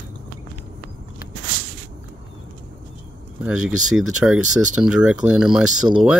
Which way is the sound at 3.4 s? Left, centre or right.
Centre.